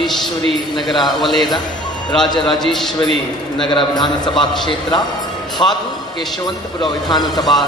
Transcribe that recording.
ರಾಜೇಶ್ವರಿ ನಗರ ವಲಯದ ರಾಜರಾಜೇಶ್ವರಿ ನಗರ ವಿಧಾನಸಭಾ ಕ್ಷೇತ್ರ ಹಾಗೂ ಯಶವಂತಪುರ ವಿಧಾನಸಭಾ.